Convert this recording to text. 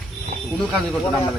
কোনো কাজই করতো না আমরা।